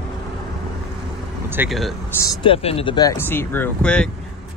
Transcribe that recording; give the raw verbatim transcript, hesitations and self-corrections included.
We'll take a step into the back seat real quick.